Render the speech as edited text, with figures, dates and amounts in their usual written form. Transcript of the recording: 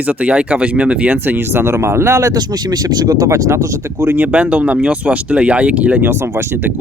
Za te jajka weźmiemy więcej niż za normalne, ale też musimy się przygotować na to, że te kury nie będą nam niosły aż tyle jajek, ile niosą właśnie te kury.